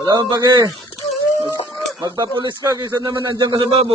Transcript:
Wala akong pake. Magpapulis ka, kaysa naman andyan ka sa babo.